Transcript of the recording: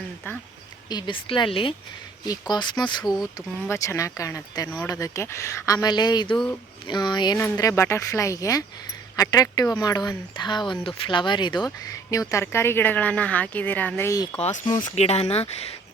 ಅಂತ. ಈ ಬಿಸಿಲಲ್ಲಿ ಈ ಕಾಸ್ಮೋಸ್ ಹೂವು ತುಂಬ ಚೆನ್ನಾಗಿ ಕಾಣುತ್ತೆ ನೋಡೋದಕ್ಕೆ. ಆಮೇಲೆ ಇದು ಏನಂದರೆ ಬಟರ್ಫ್ಲೈಗೆ ಅಟ್ರಾಕ್ಟಿವ್ ಮಾಡುವಂತಹ ಒಂದು ಫ್ಲವರ್ ಇದು. ನೀವು ತರಕಾರಿ ಗಿಡಗಳನ್ನು ಹಾಕಿದ್ದೀರಾ ಅಂದರೆ ಈ ಕಾಸ್ಮೋಸ್ ಗಿಡನ.